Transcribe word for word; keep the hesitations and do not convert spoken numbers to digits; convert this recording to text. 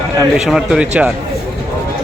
MB Sonartori চার।